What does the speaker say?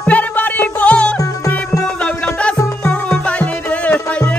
বাড়ি গো। দিমু জাউরাটা মোবাইল রে। হায়রে।